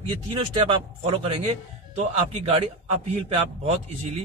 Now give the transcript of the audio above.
ये तीनों स्टेप आप फॉलो करेंगे तो आपकी गाड़ी अप हिल पे आप बहुत इजीली।